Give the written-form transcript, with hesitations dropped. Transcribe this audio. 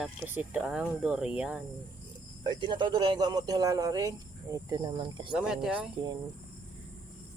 Tapos ito ang durian. Ay, tinataw doon ay mo ti halala rin. Ito naman kastanyas din.